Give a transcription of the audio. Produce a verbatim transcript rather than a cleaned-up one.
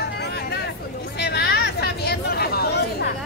Y se va sabiendo las cosas.